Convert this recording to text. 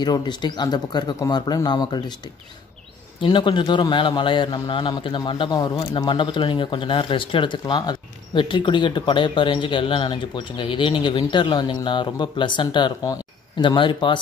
Erode district, அந்த பக்கம் இருக்க குமாரபாளையம் நாமக்கல் டிஸ்ட்ரிக். இன்னும் கொஞ்சம் தூரம் மேலே மலை ஏறினோம்னா நமக்கு இந்த மண்டபம் வரும். இந்த மண்டபத்தில் நீங்கள் கொஞ்சம் நேரம் ரெஸ்ட் எடுத்துக்கலாம். அது வெற்றி கொடிக்கட்டு படையப்பா ரேஞ்சுக்கு எல்லாம் நனைஞ்சு போச்சுங்க. இதே நீங்கள் வின்டரில் வந்தீங்கன்னா ரொம்ப ப்ளசண்ட்டாக இருக்கும். இந்த மாதிரி பாசி.